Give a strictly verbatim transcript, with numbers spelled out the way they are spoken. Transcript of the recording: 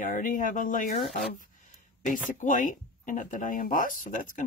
I already have a layer of basic white in it that I embossed, so that's gonna